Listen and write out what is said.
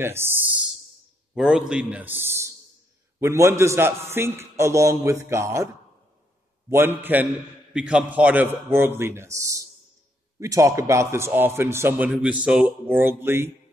Worldliness. When one does not think along with God, one can become part of worldliness. We talk about this often, someone who is so worldly.